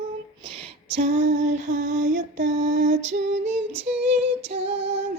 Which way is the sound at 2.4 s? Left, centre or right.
Right.